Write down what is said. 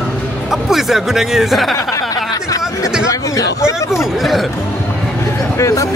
Apa sih aku nangis? Tengok aku, tengok aku. Buat aku. Eh, tapi.